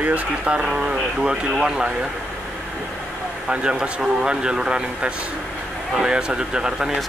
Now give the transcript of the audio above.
Ya sekitar 2 kiloan lah ya. Panjang keseluruhan jalur running test Balai Yasa Yogyakarta nih.